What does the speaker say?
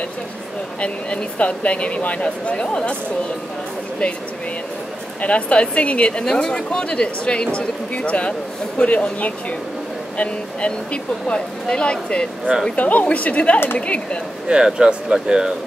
And he started playing Amy Winehouse, and I was like, "Oh, that's cool." And he played it to me, and I started singing it, and then we recorded it straight into the computer and put it on YouTube. And people quite, they liked it. So we thought, "Oh, we should do that in the gig then." Yeah, just like a